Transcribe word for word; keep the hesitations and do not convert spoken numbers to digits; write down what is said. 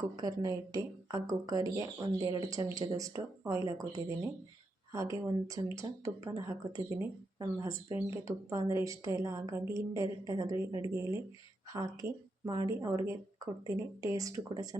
ಕುಕ್ಕರ್ನ ಇಟ್ಟು ಆ ಕುಕ್ಕರ್ಗೆ ಒಂದೆರಡು ಚಮಚದಷ್ಟು ಆಯಿಲ್ ಹಾಕೋತಿದ್ದೀನಿ. ಹಾಗೆ ಒಂದು ಚಮಚ ತುಪ್ಪನ ಹಾಕೋತಿದ್ದೀನಿ. ನಮ್ಮ ಹಸ್ಬೆಂಡ್ಗೆ ತುಪ್ಪ ಅಂದರೆ ಇಷ್ಟ ಇಲ್ಲ, ಹಾಗಾಗಿ ಇಂಡೈರೆಕ್ಟಾಗಿ ಅದು ಅಡುಗೆಯಲ್ಲಿ ಹಾಕಿ ಮಾಡಿ ಅವ್ರಿಗೆ ಕೊಡ್ತೀನಿ. ಟೇಸ್ಟು ಕೂಡ ಚೆನ್ನಾಗಿ.